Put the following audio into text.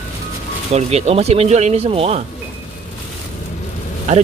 Colgate. Oh, masih menjual ini semua? Ada.